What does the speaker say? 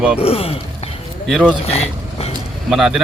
బాబు. ఈ రోజుకి మన.